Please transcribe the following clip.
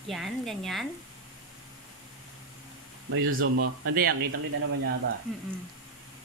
Yan, ganyan. May zoom mo. Hindi, yan. Kitang-kita naman yata. Mm-mm.